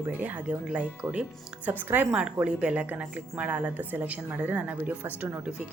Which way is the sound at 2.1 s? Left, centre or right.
Centre.